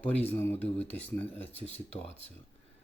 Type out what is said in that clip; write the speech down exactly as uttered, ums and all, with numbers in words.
По-різному дивитись на цю ситуацію.